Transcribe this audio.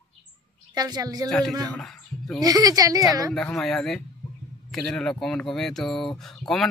ଚାଲ, ଚାଲ, ଚାଲ। ଚାଟି ଝଗଡ଼ା। ତ ଚାଲି। ଚାଲୁନ୍ ଦେଖମା ଇହାଦେ କେତେଟା ଲୋକ କମେଣ୍ଟ କରବେ। ତ କମେଣ୍ଟ।